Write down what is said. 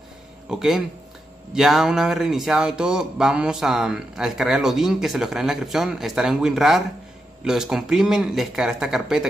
Ok, ya una vez reiniciado y todo, vamos a descargar el Odin, que se lo dejaré en la descripción. Estará en WinRAR, lo descomprimen, les caerá esta carpeta.